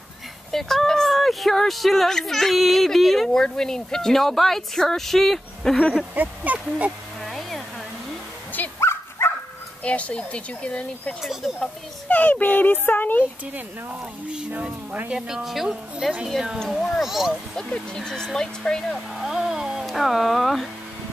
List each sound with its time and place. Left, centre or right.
0.5 s speech: centre
6.1 s speech: right
7.2 s a sound: centre
8.7 s dog: left
9.8 s speech: left
13.8 s speech: centre
17.6 s speech: centre
19.1 s a sound: centre